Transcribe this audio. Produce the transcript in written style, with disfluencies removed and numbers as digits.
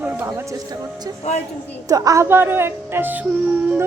ওর বাবা চেষ্টা করছে। তো আবারও একটা সুন্দর।